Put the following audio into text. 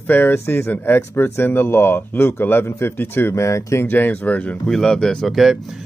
Pharisees and experts in the law. Luke 11:52, man. King James Version. We love this, okay?